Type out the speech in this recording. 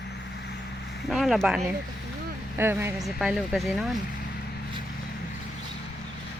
นอนละบาดนี่ เออ แม่ก็สิไป ลูกก็สินอน